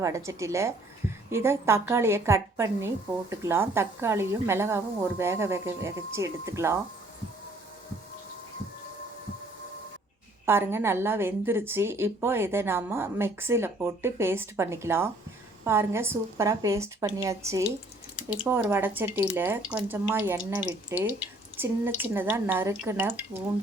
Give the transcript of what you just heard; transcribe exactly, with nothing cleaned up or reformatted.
வடைச்சட்டியில் இதை தக்காளியை கட் பண்ணி போட்டுக்கலாம். தக்காளியும் மிளகாவும் ஒரு வேக வேக வேகச்சு எடுத்துக்கலாம். பாருங்கள், நல்லா வெந்துருச்சு. இப்போ இதை நாம் மிக்சியில் போட்டு பேஸ்ட் பண்ணிக்கலாம். பாருங்கள், சூப்பராக பேஸ்ட் பண்ணியாச்சு. இப்போ ஒரு வடைச்சட்டியில் கொஞ்சமாக எண்ணெய் விட்டு சின்ன சின்னதாக நறுக்குன பூண்டு.